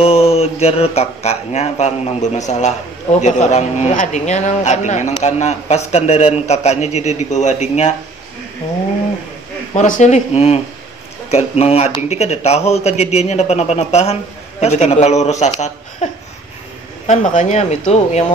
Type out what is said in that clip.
Jar kakaknya pang nang bermasalah. Oh, jar orang adingnya nang kana. Adingnya nang kana. Pas kendaraan kakaknya jadi dibawa adingnya. Oh, marasnya lih. Nang ading ti kada tahu kejadiannya napa-napa-napahan. Pas kana peluru sasat. Kan makanya itu yang mau.